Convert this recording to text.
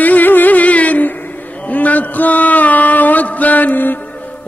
نقاوة.